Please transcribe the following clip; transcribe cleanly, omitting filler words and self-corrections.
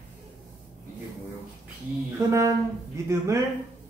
이게 뭐예요? B 흔한 믿음을.